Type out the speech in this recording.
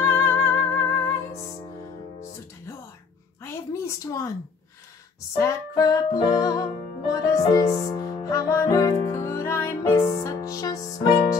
Zut alors, I have missed one. Sacre bleu, what is this? How on earth could I miss such a sweet